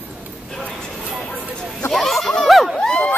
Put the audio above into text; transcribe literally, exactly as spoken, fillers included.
Yes. Woo!